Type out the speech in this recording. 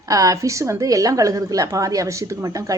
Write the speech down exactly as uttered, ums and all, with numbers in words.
Fish வந்து எல்லாம் கழுகுறதுக்குல பாதி அவசியத்துக்கு மட்டும்.